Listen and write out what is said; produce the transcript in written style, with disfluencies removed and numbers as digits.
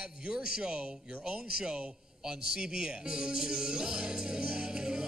Your show, your own show on CBS. Would you like to have your